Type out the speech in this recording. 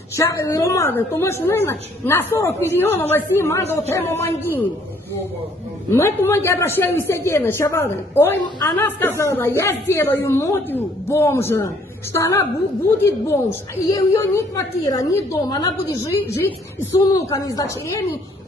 Ромада, тумашнена на 40 миллионов России манго тему мангин. Мы туманге обращаемся гена, шабада. Ой, она сказала, я сделаю Мотю бомжа, что она будет бомж. И у нее ни квартира, ни дом, она будет жить с внуками, с дочерями.